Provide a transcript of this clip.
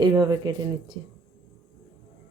এইভাবে কেটে নিচ্ছি।